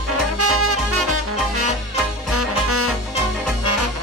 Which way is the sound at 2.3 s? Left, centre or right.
Right.